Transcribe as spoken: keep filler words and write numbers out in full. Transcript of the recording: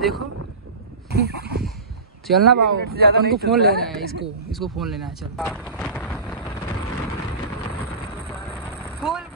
देखो चलना बाबू, अपन को फोन लेना है, इसको इसको फोन लेना है। चल।